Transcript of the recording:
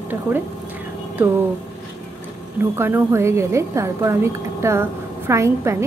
একটা করে। তো ঢোকানো হয়ে গেলে তারপর আমি একটা ফ্রাইং প্যানে।